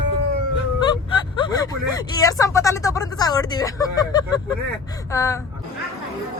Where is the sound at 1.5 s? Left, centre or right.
Centre.